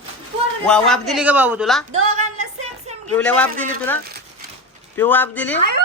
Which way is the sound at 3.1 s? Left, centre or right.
Centre.